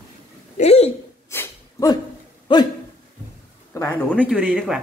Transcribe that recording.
Đi. Ôi, ôi. Các bạn đuổi nó chưa đi đó các bạn.